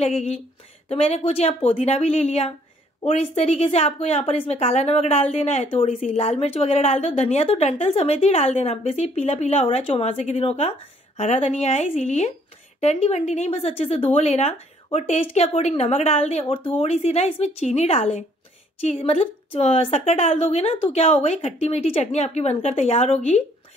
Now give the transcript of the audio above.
लगेगी। तो मैंने कुछ यहाँ पुदीना भी ले लिया और इस तरीके से आपको यहाँ पर इसमें काला नमक डाल देना है, थोड़ी सी लाल मिर्च वगैरह डाल दो, धनिया तो डंठल समेत ही डाल देना। वैसे ही पीला पीला हो रहा है चौमासे के दिनों का हरा धनिया है, इसीलिए डंडी वंडी नहीं, बस अच्छे से धो लेना और टेस्ट के अकॉर्डिंग नमक डाल दें और थोड़ी सी ना इसमें चीनी डालें, मतलब शक्कर डाल दोगे ना तो क्या होगा, ये खट्टी मीठी चटनी आपकी बनकर तैयार होगी।